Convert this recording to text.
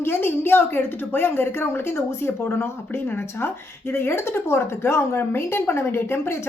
இங்கேருந்து இந்தியாவுக்கு எடுத்துகிட்டு போய் அங்கே இருக்கிறவங்களுக்கு இந்த ஊசியை போடணும் அப்படின்னு நினச்சா, இதை எடுத்துகிட்டு போகிறதுக்கு அவங்க மெயின்டைன் பண்ண வேண்டிய டெம்பரேச்சர்.